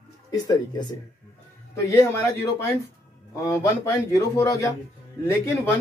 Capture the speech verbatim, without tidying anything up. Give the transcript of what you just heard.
इस तरीके से। तो ये हमारा zero point one point zero four हो गया, लेकिन वन।